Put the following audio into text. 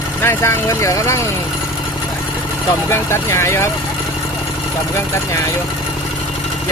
นายช่างเพิ่นก็กำลัง ซ่อมเครื่องตัดหญ้าอยู่ครับ ซ่อมเครื่องตัดหญ้าอยู่